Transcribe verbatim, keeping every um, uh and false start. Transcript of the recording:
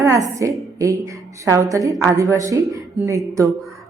আসছে এই সাঁওতালি আদিবাসী নৃত্য।